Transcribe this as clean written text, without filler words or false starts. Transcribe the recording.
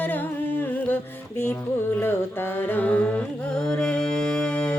রঙ্গ বিপুল তরঙ্গ রে।